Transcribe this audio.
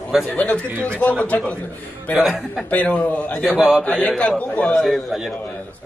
Bueno, es que tú has jugado con chanclas, güey. Pero allá en Cancún jugaba. Sí, playero, playero.